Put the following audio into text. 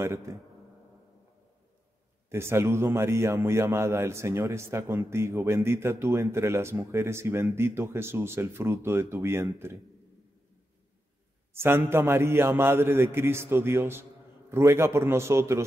Muerte. Te saludo, María, muy amada, el Señor está contigo, bendita tú entre las mujeres y bendito Jesús, el fruto de tu vientre. Santa María, Madre de Cristo Dios, ruega por nosotros.